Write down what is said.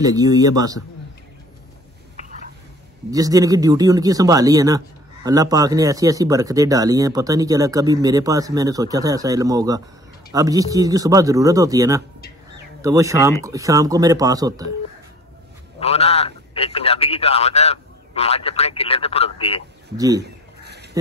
लगी हुई है बस। जिस दिन की ड्यूटी उनकी संभाली है ना, अल्लाह पाक ने ऐसी ऐसी बरकतें डाली हैं, पता नहीं चला। कभी मेरे पास, मैंने सोचा था ऐसा इल्म होगा। अब जिस चीज़ की सुबह ज़रूरत होती है ना, तो वो शाम को मेरे पास होता है। वो ना एक पंजाबी की कहावत है, ਮੱਝ ਆਪਣੇ ਕਿੱਲੇ ਤੇ ਭੁੜਕਦੀ है। जी।